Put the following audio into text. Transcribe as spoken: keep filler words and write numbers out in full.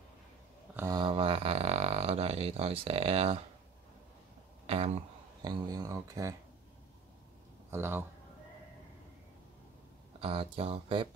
À, và ở đây tôi sẽ am Khang Nguyễn, ok, allow, à, cho phép.